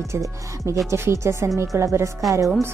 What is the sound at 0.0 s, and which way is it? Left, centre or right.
Speech, right.